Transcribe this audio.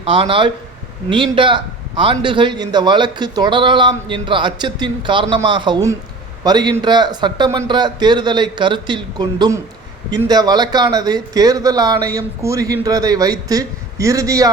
ஆனால் நீண்ட ஆண்டுகள் இந்த வழக்கு தொடரலாம் என்ற அச்சத்தின் காரணமாகவும் வருகின்ற சட்டமன்ற தேர்தலை கருத்தில் கொண்டும் இந்த வழக்கானது தேர்தல் ஆணையம் கூறுகின்றதை வைத்து இறுதியாக.